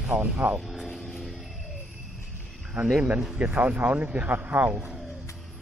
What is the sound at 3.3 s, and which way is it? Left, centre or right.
Speech, right.